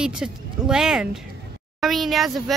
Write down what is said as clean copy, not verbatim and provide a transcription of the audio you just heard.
To land. Coming in now is a